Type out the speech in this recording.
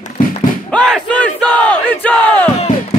할 수 있어 인천!